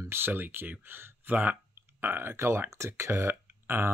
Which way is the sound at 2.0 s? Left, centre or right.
Right.